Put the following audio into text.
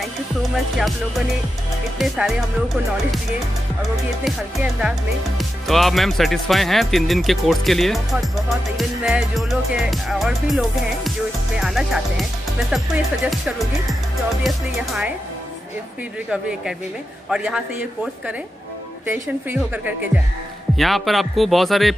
Thank you so much कि आप लोगों ने इतने सारे हम लोगों को नॉलेज दिए और वो भी इतने हल्के अंदाज में। तो आप मैम सेटिस्फाई हैं 3 दिन के कोर्स के लिए? बहुत बहुत। इवन मैं जो लोग हैं और भी लोग हैं जो इसमें आना चाहते हैं, मैं सबको ये सजेस्ट करूँगी कि ऑब्वियसली यहाँ आए speed recovery academy में और यहाँ से ये कोर्स करें, टेंशन फ्री होकर करके जाएं। यहाँ पर आपको बहुत सारे